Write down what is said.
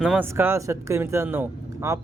नमस्कार शेतकरी मित्रांनो.